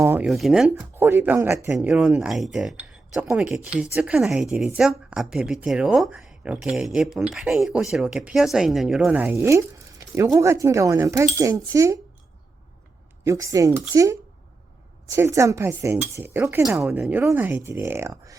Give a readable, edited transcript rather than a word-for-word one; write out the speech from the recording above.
여기는 호리병 같은 이런 아이들, 조금 이렇게 길쭉한 아이들이죠. 앞에 밑으로 이렇게 예쁜 파랭이 꽃이 이렇게 피어져 있는 이런 아이. 요거 같은 경우는 8cm, 6cm, 7.8cm 이렇게 나오는 이런 아이들이에요.